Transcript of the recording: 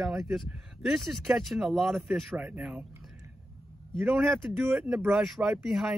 Down like this. This is catching a lot of fish right now. You don't have to do it in the brush right behind.